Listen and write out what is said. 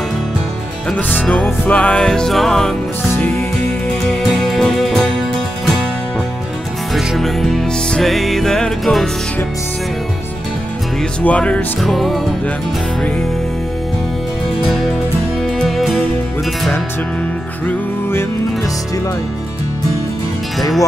And the snow flies on the sea. The fishermen say that a ghost ship sails these waters cold and free, with a phantom crew in the misty light. They